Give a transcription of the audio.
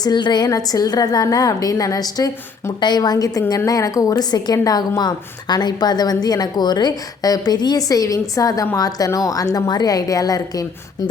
சில்லறையை நான் சில்லறை தானே அப்படின்னு நினச்சிட்டு முட்டாய் வாங்கி திங்கன்னா எனக்கு ஒரு செகண்ட் ஆகுமா? ஆனால் இப்போ அதை வந்து எனக்கு ஒரு பெரிய சேவிங்ஸாக அதை மாற்றணும், அந்த மாதிரி ஐடியாவில் இருக்கேன். இந்த.